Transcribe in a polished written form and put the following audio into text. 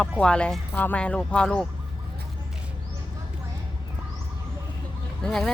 อบครัวเลยพ่อแม่ลูกพ่อลูก อยากเล่น